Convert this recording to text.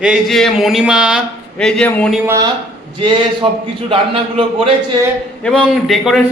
এই যে মণিমা, এই যে মণিমা যে সব কিছু রান্নাগুলো করেছে এবং ডেকোরেশন।